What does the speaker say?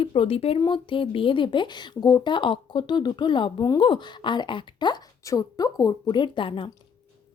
প্রদীপের মধ্যে দিয়ে দেবে গোটা অক্ষত দুটো লবঙ্গ আর একটা ছোট্ট কর্পূরের দানা।